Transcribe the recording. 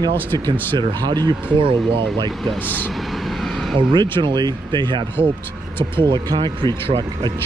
Else to consider, how do you pour a wall like this? Originally, they had hoped to pull a concrete truck.